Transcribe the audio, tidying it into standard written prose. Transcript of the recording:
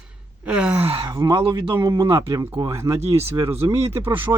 В маловідомому напрямку. Надіюсь, ви розумієте, про що.